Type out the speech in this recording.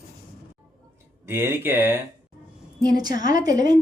దేనికే? నేను చాలా తెలివైన.